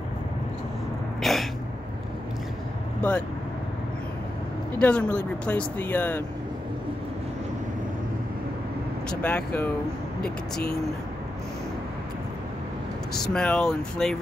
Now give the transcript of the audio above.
But it doesn't really replace the tobacco, nicotine smell and flavor.